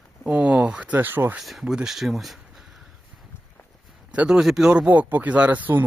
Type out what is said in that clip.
Ох, це щось буде з чимось. Це, друзі, під горбок, поки зараз суну.